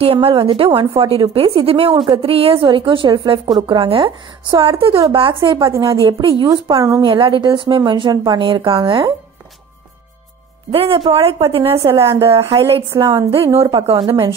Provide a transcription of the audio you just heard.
ml வந்துட்டு 140 rupees. இதுவுமே உங்களுக்கு 3 இயர்ஸ் வரைக்கும் ஷெல்ஃப் லைஃப் கொடுக்குறாங்க. ஸோ அடுத்தது ஒரு பேக் சைடு பார்த்தீங்கன்னா அது எப்படி யூஸ் பண்ணணும் எல்லா டீட்டெயில்ஸுமே மென்ஷன் பண்ணியிருக்காங்க. தென் இந்த ப்ராடக்ட் பார்த்தீங்கன்னா சில அந்த ஹைலைட்ஸ்லாம் வந்து இன்னொரு பக்கம் வந்து மென்ஷன்.